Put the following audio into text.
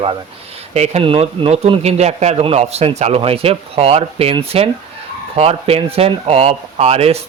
পারবেন। তো এখানে নতুন কিন্তু একটা দেখুন অপশান চালু হয়েছে, for pension of RS।